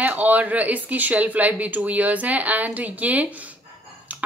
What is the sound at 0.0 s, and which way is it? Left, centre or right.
Speech, right.